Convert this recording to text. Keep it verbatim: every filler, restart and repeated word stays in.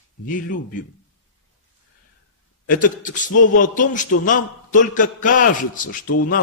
Не любим. Это к слову о том, что нам только кажется, что у нас